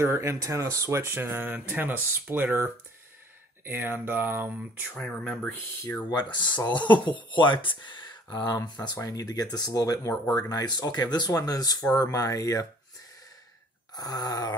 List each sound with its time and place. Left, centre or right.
0.0 s speech: right
4.9 s speech: centre
5.5 s speech: left
6.0 s speech: left
7.2 s speech: left
13.9 s speech: left